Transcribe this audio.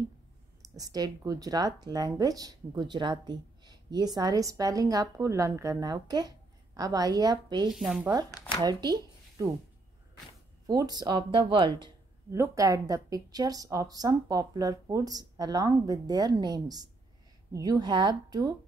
State Gujarat, language Gujarati. ये सारे spelling आपको learn करना है। Okay, अब आइए आप page number 32, foods of the world. Look at the pictures of some popular foods along with their names. You have to